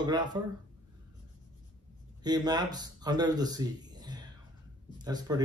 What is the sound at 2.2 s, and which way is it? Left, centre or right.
Speech, centre.